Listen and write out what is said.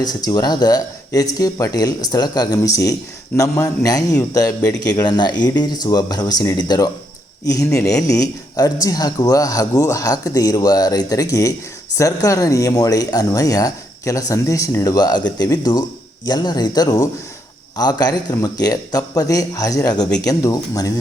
ಸಚಿವರಾದ ಎಚ್.ಕೆ. ಪಾಟೀಲ್ ಸ್ಥಳಕ್ಕಾಗಮಿಸಿ ನಮ್ಮ ನ್ಯಾಯಯುತ ಬೇಡಿಕೆಗಳನ್ನು ಈಡೇರಿಸುವ ಭರವಸೆ ನೀಡಿದ್ದರು. ಈ ಹಿನ್ನೆಲೆಯಲ್ಲಿ ಅರ್ಜಿ ಹಾಕುವ ಹಾಗೂ ಹಾಕದೇ ಇರುವ ರೈತರಿಗೆ ಸರ್ಕಾರ ನಿಯಮಾವಳಿ ಅನ್ವಯ ಕೆಲ ಸಂದೇಶ ನೀಡುವ ಅಗತ್ಯವಿದ್ದು, ಎಲ್ಲ ರೈತರು ಆ ಕಾರ್ಯಕ್ರಮಕ್ಕೆ ತಪ್ಪದೇ ಹಾಜರಾಗಬೇಕೆಂದು ಮನವಿ.